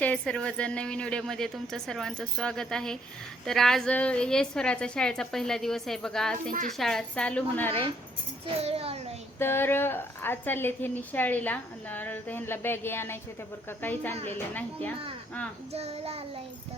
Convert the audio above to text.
ते सर्वजण नवीन व्हिडिओमध्ये तुमचं सर्वांचं स्वागत आहे. तर आज येश्वराचा शाळेचा पहिला दिवस आहे बघा. आज त्यांची शाळा चालू होणार आहे. तर आज चालले त्यांनी शाळेला आणि ह्यांना बॅगे आणायच्या होत्या बरं का, काहीच आणलेल्या नाही त्या. हां.